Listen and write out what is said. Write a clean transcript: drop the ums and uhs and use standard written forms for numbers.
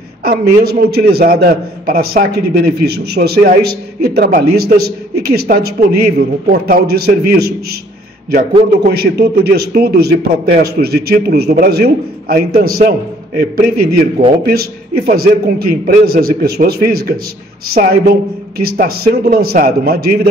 A mesma utilizada para saque de benefícios sociais e trabalhistas e que está disponível no portal de serviços. De acordo com o Instituto de Estudos de Protestos de Títulos do Brasil, a intenção é prevenir golpes e fazer com que empresas e pessoas físicas saibam que está sendo lançada uma dívida.